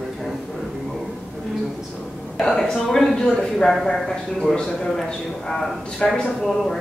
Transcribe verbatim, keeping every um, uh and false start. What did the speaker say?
I can for every moment that presents itself. You know? Okay, so we're gonna do like a few rapid fire questions. We're just gonna throw them at you. Um, describe yourself in one word.